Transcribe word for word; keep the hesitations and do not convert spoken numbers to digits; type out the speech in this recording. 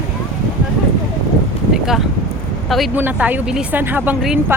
Teka, tawid muna tayo. Bilisan habang green pa.